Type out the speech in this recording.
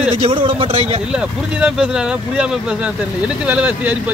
கூட விட மாட்டாங்க. இல்ல புரிஞ்சுதான் பேசுறாங்க, புரியாம பேசுறாங்க தெரியல. எனக்கு விலைவாசி ஏறி.